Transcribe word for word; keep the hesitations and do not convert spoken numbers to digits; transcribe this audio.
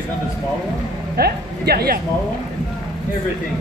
Even the small one? Huh? Yeah, yeah. Small one? Everything.